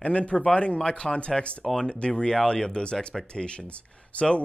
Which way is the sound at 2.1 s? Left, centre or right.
Left.